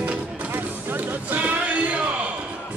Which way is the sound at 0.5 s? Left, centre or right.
Right.